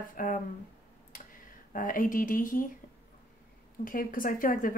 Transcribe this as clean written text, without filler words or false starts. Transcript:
ADD here, okay, because I feel like they're